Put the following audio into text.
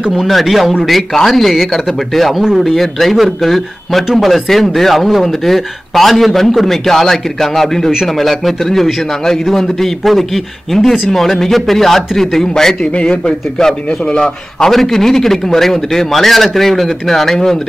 முன்னாடி அவங்களுடைய காரிலேயே கடத்தப்பட்டு அவங்களுடைய டிரைவர்கள் மற்றும் பலர் சேர்ந்து அவங்கள வந்துட்டு பாலியல் வன்கொடுமைக்கு ஆளாக்கியிருக்காங்க அப்படின்ற விஷயம் நம்ம எல்லாருக்குமே தெரிஞ்ச விஷயம் தாங்க. இது வந்துட்டு இப்போதைக்கு இந்திய சினிமாவில் மிகப்பெரிய ஆச்சரியத்தையும் பயத்தையுமே ஏற்படுத்தியிருக்கு அப்படின்னு சொல்லலாம். அவருக்கு நீதி கிடைக்கும் வரை வந்துட்டு மலையாள திரையுலகத்தினர் அனைவரும் வந்துட்டு